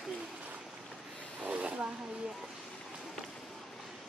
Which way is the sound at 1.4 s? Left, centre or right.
Right.